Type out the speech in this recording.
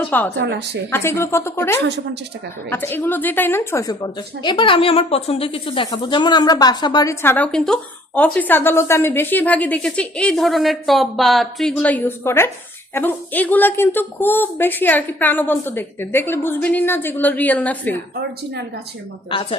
পাওয়া যাবে। ফল আসে। আচ্ছা, এগুলো কত করে? 650 টাকা করে। আচ্ছা, এগুলো যেটাই নেন 650। এবার আমি আমার পছন্দের কিছু দেখাবো। যেমন আমরা বাসা বাড়ি ছাড়াও কিন্তু অফিস আদালতে আমি বেশিরভাগই দেখেছি এই ধরনের টব বা ট্রি গুলো ইউজ করে, এবং এগুলা কিন্তু খুব বেশি আর কি প্রাণবন্ত দেখতে, দেখলে বুঝবেনই না যেগুলো রিয়েল না ফেক। অরিজিনাল গাছের মতো। আচ্ছা।